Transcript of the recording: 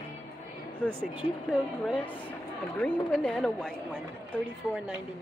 So it's a cute little dress, a green one and a white one, $34.99.